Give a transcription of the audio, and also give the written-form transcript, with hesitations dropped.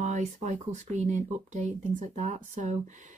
My cervical screening update and things like that. So.